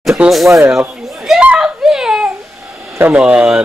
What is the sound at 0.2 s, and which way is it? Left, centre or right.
Speech, centre.